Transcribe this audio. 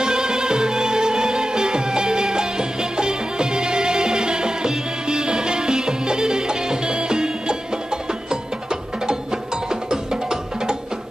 (no speech)